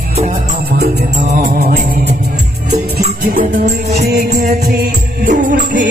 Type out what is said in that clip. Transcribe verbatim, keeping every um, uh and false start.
তা আমার নয়, চিঠি যেন এসে গেছে।